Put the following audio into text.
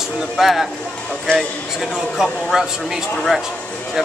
From the back, okay, he's going to do a couple reps from each direction.